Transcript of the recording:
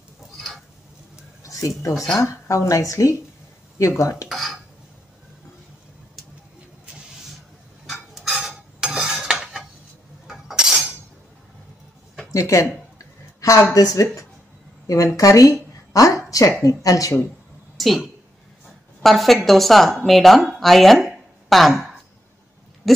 See dosa, how nicely you got. You can have this with even curry or chutney. I'll show you. See, perfect dosa made on iron pan.